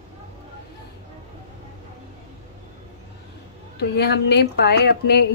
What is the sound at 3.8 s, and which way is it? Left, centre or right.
A woman's voice, left.